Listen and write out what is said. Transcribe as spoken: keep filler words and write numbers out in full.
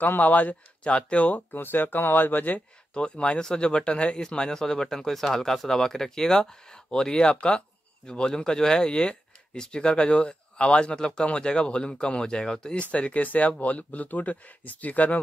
कम आवाज़ चाहते हो कि उससे कम आवाज़ बजे तो माइनस वाला जो बटन है, इस माइनस वाले बटन को इसे हल्का सा दबा के रखिएगा और ये आपका जो वॉल्यूम का जो है ये स्पीकर का जो आवाज़ मतलब कम हो जाएगा, वॉल्यूम कम हो जाएगा। तो इस तरीके से आप ब्लूटूथ स्पीकर में।